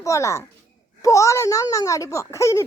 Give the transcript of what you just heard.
போகல, போகலனாலும் நாங்கள் அடிப்போம். கை.